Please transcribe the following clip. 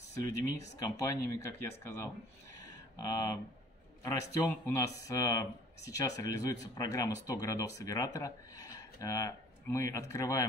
С людьми, с компаниями, как я сказал. Растем. У нас сейчас реализуется программа 100 городов Собиратора. Мы открываем.